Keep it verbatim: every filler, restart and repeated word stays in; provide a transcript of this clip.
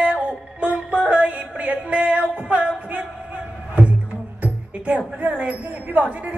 วมึงไม่เปลี่ยนแนวความคิด สีทองไอ้แก้ว เรื่องอะไรพี่ พี่บอกฉันได้